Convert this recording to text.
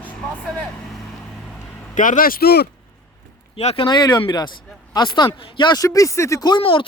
Kardeş dur. Yakına geliyorum biraz. Aslan ya şu bisikleti koyma orta.